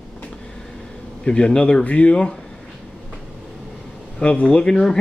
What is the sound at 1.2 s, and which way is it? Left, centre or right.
Speech, centre.